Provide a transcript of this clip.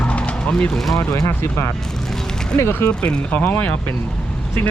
อ๋อมีถุงน้อยด้วย50 บาท อันนี้ก็คือเป็นเขาฮ้องว่าอย่างเป็น